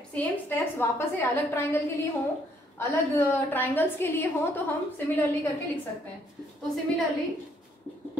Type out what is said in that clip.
Same steps वापस से अलग ट्राइंगल के लिए हो, अलग ट्राइंगल्स के लिए हो, तो हम सिमिलरली करके लिख सकते हैं। तो सिमिलरली।